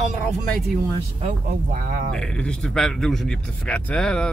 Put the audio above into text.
1,5 meter, jongens. Oh, wauw. Nee, dit is dat doen ze niet op de fret, hè.